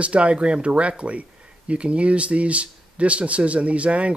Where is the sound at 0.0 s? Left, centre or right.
Right.